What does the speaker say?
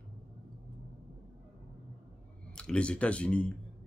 Les États-Unis.